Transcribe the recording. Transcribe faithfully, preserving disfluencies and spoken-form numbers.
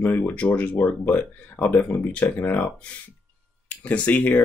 Familiar with George's work, but I'll definitely be checking it out. You can see here.